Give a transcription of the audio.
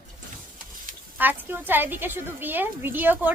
আজকেও চারিদিকে শুধু বিয়ে, ভিডিও।